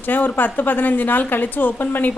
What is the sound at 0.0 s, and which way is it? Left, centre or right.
A woman's voice, left.